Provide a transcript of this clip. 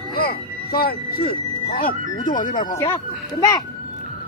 2、3、4，跑，5就往这边跑。行，准备。